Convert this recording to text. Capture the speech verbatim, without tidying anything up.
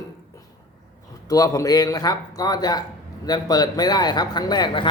ตัวผมเองนะครับ ก็จะยังเปิดไม่ได้ครับ ครั้งแรกนะครับ